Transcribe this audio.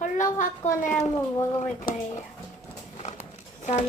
컬러 팝콘을 한번 먹어볼 거예요. 우선.